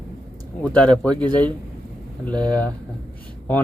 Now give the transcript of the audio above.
ઉતારે પહોંચી જાય એટલે. ફોન.